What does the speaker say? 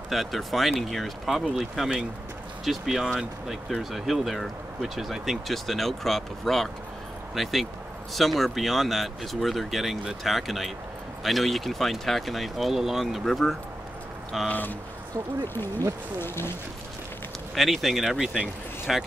That they're finding here is probably coming just beyond, like there's a hill there, which is I think just an outcrop of rock. And I think somewhere beyond that is where they're getting the taconite. I know you can find taconite all along the river. What would it be used for? Anything and everything.